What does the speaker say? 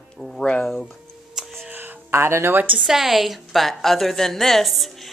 Robe. I don't know what to say, but other than this,